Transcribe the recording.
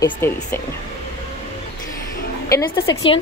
este diseño. En esta sección